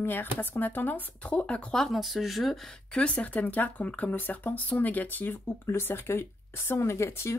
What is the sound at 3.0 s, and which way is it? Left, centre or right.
Speech, left.